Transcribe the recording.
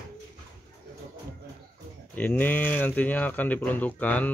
Ini nantinya akan diperuntukkan